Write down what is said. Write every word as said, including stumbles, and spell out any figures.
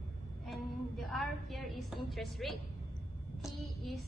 And the R here is interest rate, T is